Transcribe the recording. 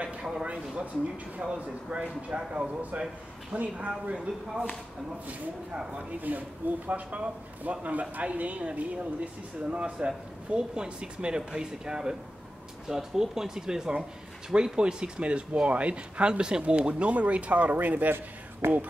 Colour range, there's lots of neutral colours, there's greys and charcoals also. Plenty of hardware and loopholes and lots of wool carpet, like even the wool plush pile. Lot number 18 over here, look at this, this is a nice 4.6 metre piece of carpet. So it's 4.6 metres long, 3.6 metres wide, 100% wool. Would normally retail at around about, well,